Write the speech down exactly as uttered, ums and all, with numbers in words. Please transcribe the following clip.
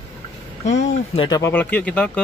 Hmm, nggak ada apa-apa lagi. Yuk kita ke